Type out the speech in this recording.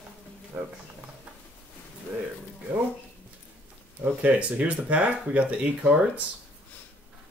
Okay, there we go. Okay, so here's the pack. We got the 8 cards.